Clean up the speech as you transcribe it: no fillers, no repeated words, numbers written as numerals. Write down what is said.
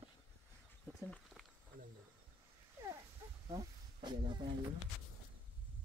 بچنه. ها؟ بیا، پایین.